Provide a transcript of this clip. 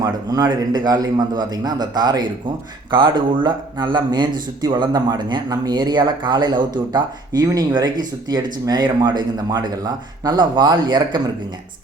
மாடு. முன்னாடி ரெண்டு கால்லையும் வந்து பார்த்திங்கன்னா அந்த தாரை இருக்கும். காடு உள்ள நல்லா மேய்ஞ்சி சுற்றி வளர்ந்த மாடுங்க. நம்ம ஏரியாவில் காலையில் அவுத்து விட்டால் ஈவினிங் வரைக்கும் சுற்றி அடித்து மேயிற மாடுங்க இந்த மாடுகள்லாம். நல்லா வால் இறக்கம் இருக்குங்க.